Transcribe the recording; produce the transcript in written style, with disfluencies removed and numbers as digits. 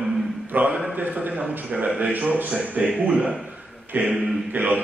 Probablemente esto tenga mucho que ver. De hecho, se especula que los